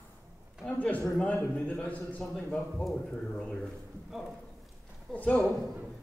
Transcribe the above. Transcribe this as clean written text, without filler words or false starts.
Tom just reminded me that I said something about poetry earlier. Oh. So,